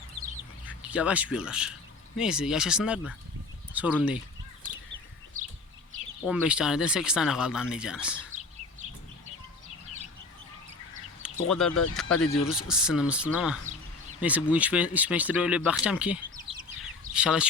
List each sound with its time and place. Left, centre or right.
0.6 s speech: centre
5.4 s chicken: centre
6.2 s speech: centre
11.2 s speech: centre
12.0 s speech: left
12.5 s speech: centre